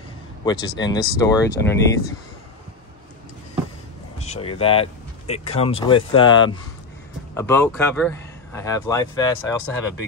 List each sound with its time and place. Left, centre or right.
0.5 s speech: centre
4.2 s speech: centre